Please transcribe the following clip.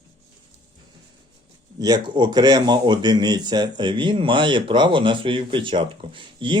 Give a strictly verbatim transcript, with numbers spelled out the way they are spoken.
Як окрема одиниця, він має право на свою печатку. Їм